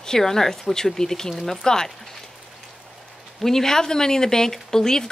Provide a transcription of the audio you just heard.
here on earth, which would be the kingdom of God. When you have the money in the bank, believe